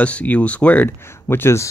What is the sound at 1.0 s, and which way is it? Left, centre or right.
Speech, left.